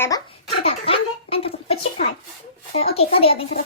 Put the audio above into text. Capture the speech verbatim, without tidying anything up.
Так, ein, ein Kartoffel. Почекай. Е, окей, клади один картофель.